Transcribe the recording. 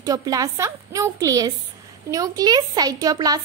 Cytoplasm, nucleus. Nucleus, cytoplasm.